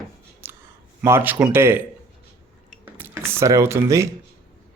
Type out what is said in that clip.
మార్చుకుంటే సరి అవుతుంది.